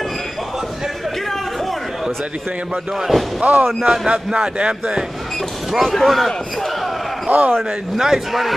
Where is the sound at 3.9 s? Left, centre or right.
Right.